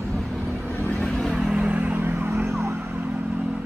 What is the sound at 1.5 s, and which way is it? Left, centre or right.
Vehicle, right.